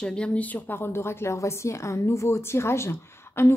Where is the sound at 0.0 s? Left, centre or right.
Centre.